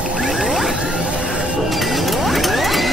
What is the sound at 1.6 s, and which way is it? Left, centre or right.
Mechanisms, centre.